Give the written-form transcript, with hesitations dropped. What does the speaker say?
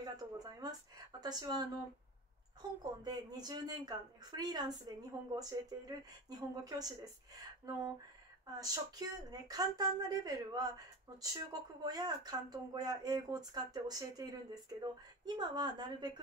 りがとうございます。私は香港で20年間、フリーランスで日本語を教えている日本語教師です。初級ね、簡単なレベルは中国語や広東語や英語を使って教えているんですけど、今はなるべく